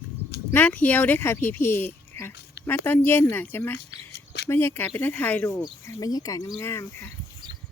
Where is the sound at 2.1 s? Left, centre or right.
Left.